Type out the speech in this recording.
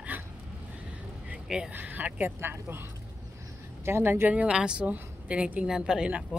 Kaya akyat na ako. Tsaka nandyan yung aso. Tinitingnan pa rin ako.